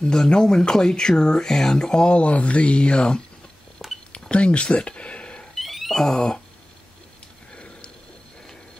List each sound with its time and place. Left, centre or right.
0.0 s speech: centre
2.1 s speech: left
4.1 s a sound: left
5.5 s cat: centre
5.9 s speech: centre
7.5 s a sound: left